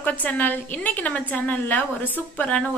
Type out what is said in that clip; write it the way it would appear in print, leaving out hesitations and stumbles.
Channel. இன்னைக்கு நம்ம சேனல்ல ஒரு சூப்பரான